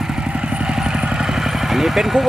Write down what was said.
อันนี้เป็นคู่